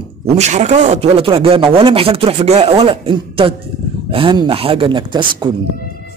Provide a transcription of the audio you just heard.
ومش حركات ولا تروح جامع ولا محتاج تروح في جامع ولا انت، اهم حاجة انك تسكن.